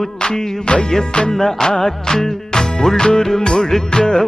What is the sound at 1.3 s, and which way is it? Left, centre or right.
Music, centre.